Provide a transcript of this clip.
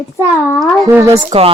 Who was